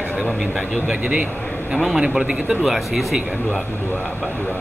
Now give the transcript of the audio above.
Kita meminta juga. Jadi memang money politik itu dua sisi kan, dua.